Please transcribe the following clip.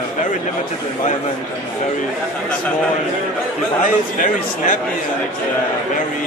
Very limited environment and very small device, very snappy and very